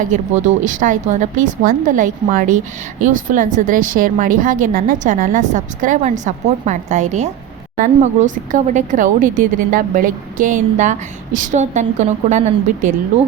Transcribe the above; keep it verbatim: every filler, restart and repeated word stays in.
ಆಗಿರ್ಬೋದು. ಇಷ್ಟ ಆಯಿತು ಅಂದರೆ ಪ್ಲೀಸ್ ಒಂದು ಲೈಕ್ ಮಾಡಿ, ಯೂಸ್ಫುಲ್ ಅನಿಸಿದ್ರೆ ಶೇರ್ ಮಾಡಿ, ಹಾಗೆ ನನ್ನ ಚಾನಲ್ನ subscribe and support ಮಾಡ್ತಾಯಿರಿ. ನನ್ನ ಮಗಳು ಸಿಕ್ಕಾಪಟ್ಟೆ ಕ್ರೌಡ್ ಇದ್ದಿದ್ದರಿಂದ ಬೆಳಗ್ಗೆಯಿಂದ ಇಷ್ಟೊತ್ತು ತನಕನೂ ಕೂಡ ನನ್ನ ಬಿಟ್ಟು ಎಲ್ಲೂ.